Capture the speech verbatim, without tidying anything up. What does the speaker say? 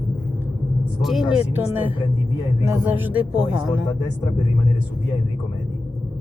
Svolta a sinistra Тілі то не- e prendi via Enrico Medi. не завжди погано. Poi svolta a destra per rimanere su via Enrico Medi.